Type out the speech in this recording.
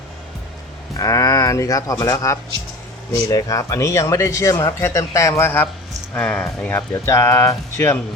นี่ครับถอดมาแล้วครับ นี่เลยครับ อันนี้ยังไม่ได้เชื่อมครับ แค่แต้มๆไว้ครับ นี่ครับ เดี๋ยวจะเชื่อม